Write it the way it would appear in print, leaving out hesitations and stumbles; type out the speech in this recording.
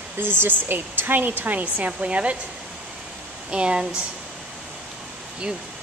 This is just a tiny, tiny sampling of it. And you